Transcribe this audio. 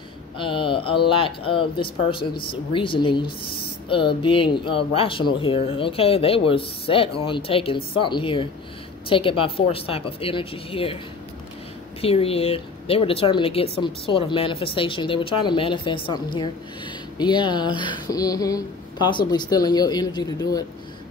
A lack of this person's reasoning being rational here. Okay, they were set on taking something here. Take it by force type of energy here. Period. They were determined to get some sort of manifestation. They were trying to manifest something here. Yeah. Possibly stealing your energy to do it.